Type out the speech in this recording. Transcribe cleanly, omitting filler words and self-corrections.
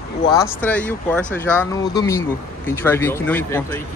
O Astra e o Corsa já no domingo, que a gente vai vir aqui no encontro. Aí.